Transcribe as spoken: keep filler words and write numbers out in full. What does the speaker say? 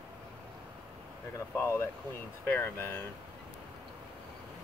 They're gonna follow that queen's pheromone.